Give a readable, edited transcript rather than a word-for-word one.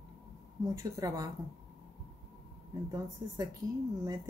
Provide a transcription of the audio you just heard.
Mucho trabajo. Entonces aquí metes.